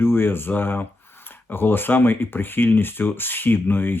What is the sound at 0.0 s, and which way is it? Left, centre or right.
Speech, left.